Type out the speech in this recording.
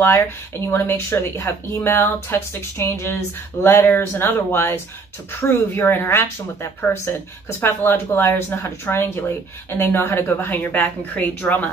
Liar, and you want to make sure that you have email, text exchanges, letters, and otherwise to prove your interaction with that person, because pathological liars know how to triangulate and they know how to go behind your back and create drama.